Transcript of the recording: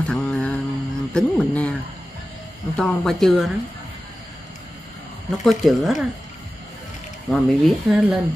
Thằng Tấn mình nè, thằng Ton ba chưa đó, nó có chữa đó mà mày biết nó lên.